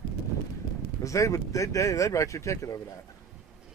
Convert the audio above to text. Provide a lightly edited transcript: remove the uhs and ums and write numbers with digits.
Because they'd write you a ticket over that.